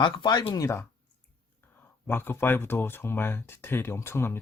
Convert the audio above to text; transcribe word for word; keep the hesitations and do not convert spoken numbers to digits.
마크 파이브입니다. 마크 파이브도 정말 디테일이 엄청납니다.